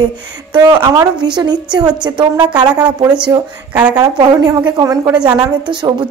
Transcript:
তো আমারও ভীষণ ইচ্ছে হচ্ছে, তোমরা কারা কারা পড়েছো, কারা কারা পড়োনি আমাকে কমেন্ট করে জানাবে। তো সবুজ।